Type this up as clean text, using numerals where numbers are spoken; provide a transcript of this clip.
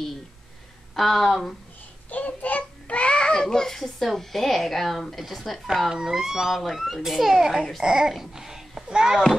It looks just so big. It just went from really small to like really big or something.